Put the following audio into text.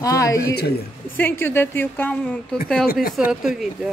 Tell you. Thank you that you come to tell this to video.